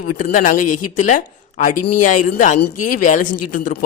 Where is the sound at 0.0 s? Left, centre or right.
Left.